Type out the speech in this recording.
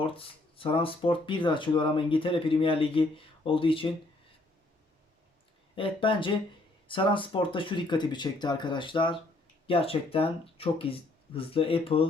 Saran Sport bir de açılıyor ama İngiltere Premier Ligi olduğu için. Evet, bence Saran Sport'ta şu dikkatimi çekti arkadaşlar. Gerçekten çok hızlı Apple.